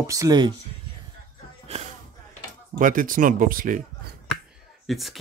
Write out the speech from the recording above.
Bobsleigh. But it's not bobsleigh. It's